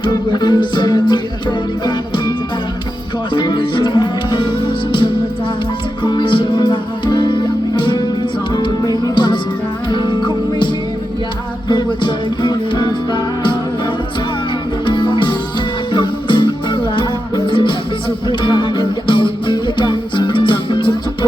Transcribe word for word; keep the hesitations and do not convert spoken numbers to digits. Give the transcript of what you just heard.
When you say ขอฉันได้เชื่อ ฉันธรรมดาจะคงไม่เสียเวลาอยากไม่มีไม่ทองมันไม่มีวาสนาคงไม่มีปัญญาเพราะว่าใจคือนางฟ้า คงถึงเวลาจะกลับไปสู่เพื่อทางงั้นก็เอาอย่างนี้ละกันฉันจะทำมันทุกๆ